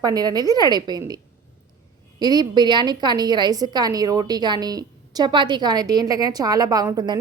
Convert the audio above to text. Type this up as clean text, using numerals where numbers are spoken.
పన్నీర్ అనేది రెడీ అయిపోయింది. ఇది బిర్యానీ కానీ, రైస్ కానీ, రోటీ కానీ, చపాతీ కానీ దేంట్లోకైనా చాలా బాగుంటుందండి.